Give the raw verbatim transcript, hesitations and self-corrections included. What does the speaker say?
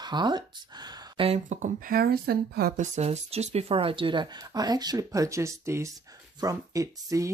Hearts. And for comparison purposes, just before I do that, I actually purchased these from Etsy.